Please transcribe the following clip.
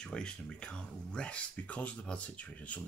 Situation and we can't rest because of the bad situation. So